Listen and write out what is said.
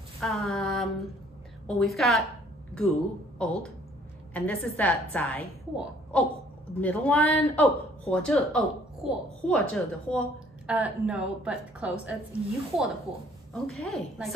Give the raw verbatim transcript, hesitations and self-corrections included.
Um, well, we've got 古, old, and this is that 在. 惑。 Oh, middle one. Oh, 或者. Oh, 惑。或者的或。 Uh, no, but close. It's 疑惑的惑。 Okay. Like.